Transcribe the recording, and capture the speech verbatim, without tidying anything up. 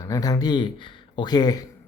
ทั้งทั้งที่โอเค